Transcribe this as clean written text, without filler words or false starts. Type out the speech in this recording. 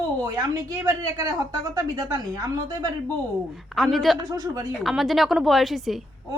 আপনি কি এবারের একারে হত্যা কর্তা বিধাতা নেই? আপনি তো এবারের বউ। আমি তো শ্বশুর বাড়ি। আমার জন্য এখনো বয়স হয়েছে।